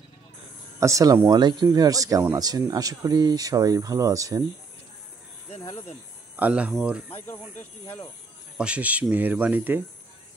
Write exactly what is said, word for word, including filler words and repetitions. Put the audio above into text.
আসসালামু আলাইকুম ভিউয়ার্স, কেমন আছেন? আশা করি সবাই ভালো আছেন। আল্লাহর অশেষ মেহেরবানিতে।